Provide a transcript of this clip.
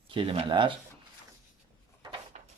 Kelimeler.